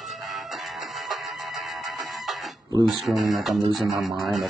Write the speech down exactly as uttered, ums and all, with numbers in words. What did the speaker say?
Blue screen, like I'm losing my mind.